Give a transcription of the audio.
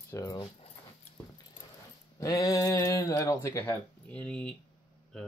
So, and I don't think I have any.